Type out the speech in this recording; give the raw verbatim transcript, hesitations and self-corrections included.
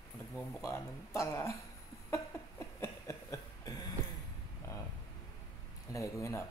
Nagmumukha ng tanga. Uh, lagay ko yun na.